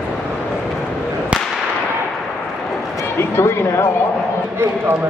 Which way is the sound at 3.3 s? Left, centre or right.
Left.